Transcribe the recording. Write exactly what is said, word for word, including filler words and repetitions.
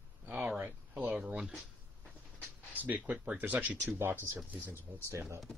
All right. Hello, everyone. This will be a quick break. There's actually two boxes here, but these things won't stand up.